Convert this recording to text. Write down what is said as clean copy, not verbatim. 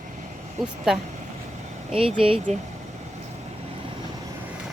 উস্তা, এই যে এই যে।